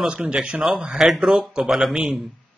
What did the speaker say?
Injection of hydrocobalamin.